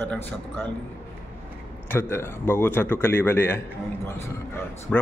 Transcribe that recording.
Kadang satu kali. Baru satu kali balik eh. Baru satu kali.